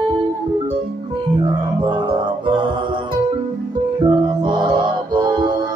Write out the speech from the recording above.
Ya Baba, ya Baba.